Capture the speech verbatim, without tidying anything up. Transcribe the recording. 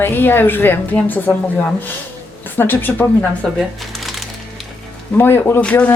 I ja już wiem, wiem, co zamówiłam. To znaczy przypominam sobie. Moje ulubione.